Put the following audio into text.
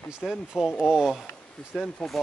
Istedenfor bare.